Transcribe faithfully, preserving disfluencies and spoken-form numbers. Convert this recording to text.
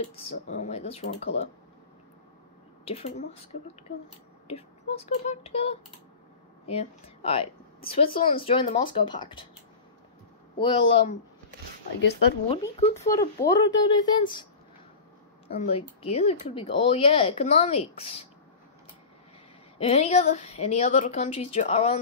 It's, oh wait, that's wrong color. Different Moscow Pact color? Different Moscow Pact color? Yeah. Alright. Switzerland's joined the Moscow Pact. Well, um, I guess that would be good for the border defense. And I guess it could be, oh yeah, economics. Any other, any other countries around